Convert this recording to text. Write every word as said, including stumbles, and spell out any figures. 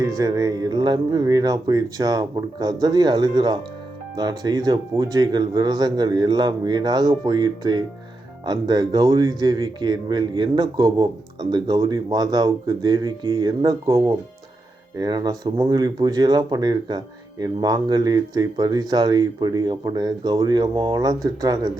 செய்தேனே, எல்லாமே வீணாக போயிடுச்சா அப்படின்னு கதறி அழுகிறான். நான் செய்த பூஜைகள் விரதங்கள் எல்லாம் வீணாக போயிற்று. அந்த கௌரி தேவிக்கு என் மேல் என்ன கோபம், அந்த கௌரி மாதாவுக்கு தேவிக்கு என்ன கோபம்? ஏன்னா நான் சுமங்கலி பூஜையெல்லாம் பண்ணியிருக்கேன், என் மாங்கல்யத்தை பறித்தாலே இப்படி அப்படின்னு கௌரி அம்மாவெல்லாம் திட்டுறாங்க.